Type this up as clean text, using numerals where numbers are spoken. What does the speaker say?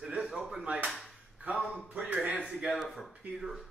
To this open mic, come put your hands together for Peter.